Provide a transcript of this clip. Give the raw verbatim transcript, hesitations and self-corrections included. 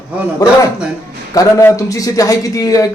हो ना, बरोबर आहे? नाही ना. कारण अं, तुमची शेती आहे किती?